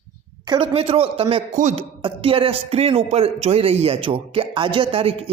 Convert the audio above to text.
ખેડૂત મિત્રો, તમે ખુદ અત્યારે સ્ક્રીન ઉપર જોઈ રહ્યા છો કે આજે તારીખ